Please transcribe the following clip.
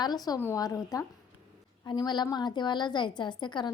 काल सोमवार होता आणि मला महादेवाला जायचं असते, कारण.